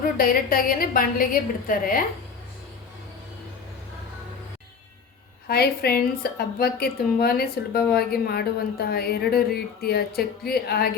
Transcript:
ಡೈರೆಕ್ಟಾಗೇ ಬಾಣಲೆಗೆ ಬಿಡ್ತಾರೆ. Hi friends, ಹಬ್ಬಕ್ಕೆ ತುಂಬಾ ಸುಲಭವಾಗಿ ಮಾಡುವಂತಹ ಎರಡು ರೀತಿಯ ಚಕ್ಲಿ ಹಾಗೆ.